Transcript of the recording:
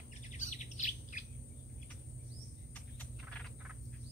(no speech)